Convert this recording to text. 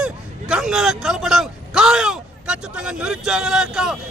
గంగలో కలపడం ఖాయం. ఖచ్చితంగా నిరుద్యోగుల యొక్క.